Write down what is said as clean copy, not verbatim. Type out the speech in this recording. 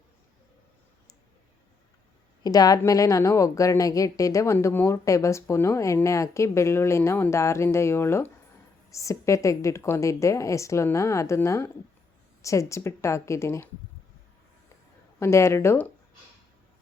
ಇದಾದಮೇಲೆ ನಾನು ಒಗ್ಗರಣೆಗೆ ಇಟ್ಟಿದ್ದೆ. ಒಂದು 3 ಟೇಬಲ್ ಸ್ಪೂನು ಎಣ್ಣೆ ಹಾಕಿ ಬೆಳ್ಳುಳ್ಳಿನ ಒಂದು 6ರಿಂದ 7 ಸಿಪ್ಪೆ ತೆಗೆದಿಟ್ಕೊಂಡಿದ್ದೆ ಎಸ್ಲನ್ನು, ಅದನ್ನು ಜಜ್ಜಿಬಿಟ್ಟು ಹಾಕಿದ್ದೀನಿ. ಒಂದೆರಡು.